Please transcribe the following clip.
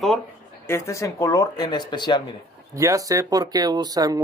Este es en color en especial, mire. Ya sé por qué usan.